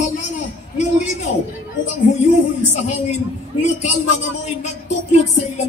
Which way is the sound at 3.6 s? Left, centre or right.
Left.